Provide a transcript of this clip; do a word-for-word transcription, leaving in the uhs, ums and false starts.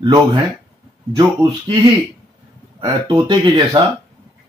लोग हैं जो उसकी ही तोते के जैसा।